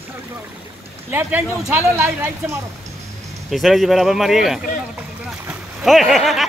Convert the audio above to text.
Left hand से उछालो, right से मारो। मिश्रा जी बराबर मारिएगा।